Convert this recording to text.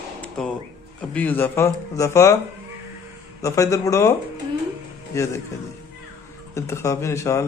तो अभी हुज़ैफ़ा, हुज़ैफ़ा, हुज़ैफ़ा इधर बढ़ो। ये देखें जी, इंतखाबी निशान।